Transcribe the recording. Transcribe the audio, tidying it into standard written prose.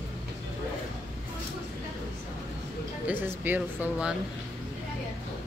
This is beautiful one.